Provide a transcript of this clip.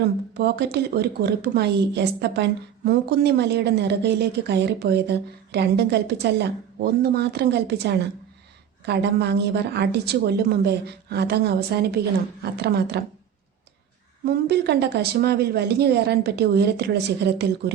പോക്കറ്റിൽ ഒരു കുറിപ്പുമായി എസ്തപ്പാൻ മൂക്കുന്നി മലയുടെ നെറുകയിലേക്ക് കയറിപ്പോയത് രണ്ടും കൽപ്പിച്ചല്ല, ഒന്നു മാത്രം കൽപ്പിച്ചാണ്. കടം വാങ്ങിയവർ അടിച്ചു കൊല്ലും മുമ്പേ അതങ്ങ് അവസാനിപ്പിക്കണം, അത്രമാത്രം. മുമ്പിൽ കണ്ട കശുമാവിൽ വലിഞ്ഞു കയറാൻ പറ്റിയ ഉയരത്തിലുള്ള ശിഖരത്തിൽ.